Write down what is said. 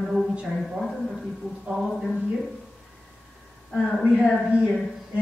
Know which are important, but we put all of them here. We have here